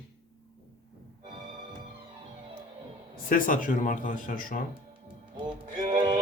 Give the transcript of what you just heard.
Ses açıyorum arkadaşlar şu an.